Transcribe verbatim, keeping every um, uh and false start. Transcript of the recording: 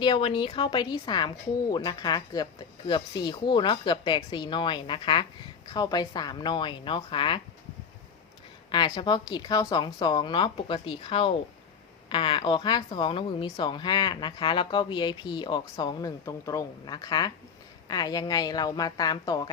เดียววันนี้เข้าไปที่ สาม คู่นะคะ เกือบเกือบ สี่ คู่เนาะเกือบแตก สี่หน่อยนะคะ เข้าไป สามหน่อยเนาะค่ะ อ่าเฉพาะกิจเข้า สอง สอง เนาะปกติเข้า อ่าออก ห้า สองน้องผึ่งมี สอง ห้า นะคะ แล้วก็ วี ไอ พี ออก สอง หนึ่ง ตรงๆนะคะ อ่ายังไงเรามาตามต่อกัน